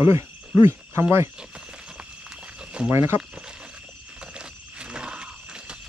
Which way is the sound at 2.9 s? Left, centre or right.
Right.